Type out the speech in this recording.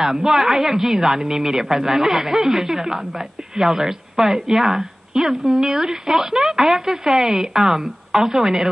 Well, I have jeans on in the immediate present. I don't have any fishnet on, but Yowzers. But yeah. You have nude fishnet? I have to say, also in Italy,